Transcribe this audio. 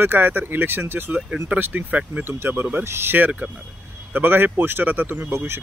काय तर इलेक्शनचे सुद्धा इंटरेस्टिंग फॅक्ट मी तुमच्याबरोबर शेअर करणार आहे. तर बघा, हे पोस्टर आता तुम्ही बघू शकता.